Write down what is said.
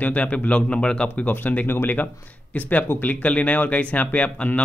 तो यहाँ पे ब्लॉक नंबर का आपको एक ऑप्शन देखने को मिलेगा, इस पर आपको क्लिक कर लेना है। और गाइस यहाँ पे आप